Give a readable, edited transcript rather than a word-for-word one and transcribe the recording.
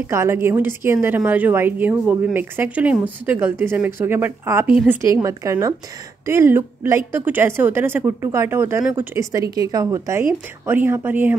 काला गेहूं, जिसके अंदर हमारा जो वाइट गेहूं वो भी मिक्स है। एक्चुअली मुझसे तो गलती से मिक्स हो गया, बट आप ये मिस्टेक मत करना। तो ये लुक लाइक तो कुछ ऐसे होता है ना, जैसे कुट्टू का आटा होता है ना, कुछ इस तरीके का होता है ये। और यहाँ पर ये।